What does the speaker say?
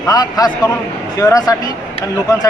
हा खास करून शहरासाठी आणि लोकांसाठी.